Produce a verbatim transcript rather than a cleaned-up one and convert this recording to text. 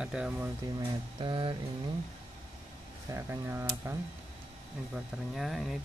Ada multimeter ini, saya akan nyalakan inverternya. Ini.